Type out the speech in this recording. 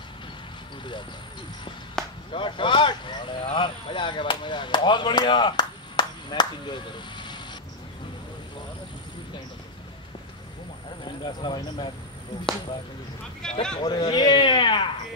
टूट जाता है। शॉट शॉट यार, मजा आ गया भाई, मजा आ गया। बहुत बढ़िया। मैच एंजॉय करो। भाई ने मैच।